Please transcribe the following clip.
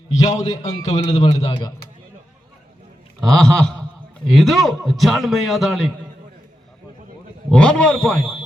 ಯಾವುದೇ ಅಂಕವಿಲ್ಲದೆ ಮರಳಿದಾಗ. ಆಹಾ, ಇದು ಜಾಣ್ಮೆಯ ದಾಳಿ. One more point.